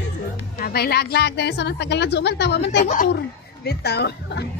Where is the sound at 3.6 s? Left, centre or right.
Left.